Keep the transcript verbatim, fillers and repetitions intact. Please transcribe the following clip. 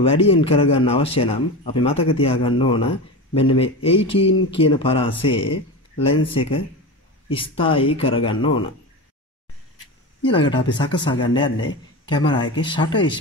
වැඩියෙන් කරගන්න අවශ්‍ය නම් අපි මතක තියාගන්න ඕන මෙන්න මේ දහඅට කියන පරාසයේ ලෙන්ස් එක ස්ථායී කරගන්න ඕන. ඊළඟට අපි සකසා ගන්න යන්නේ කැමරා එකේ ෂටර්.